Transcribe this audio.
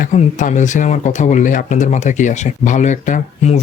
এখন তামিল সিনেমার কথা বললে আপনাদের মাথায় কি আসে? ভালো একটা মুভি।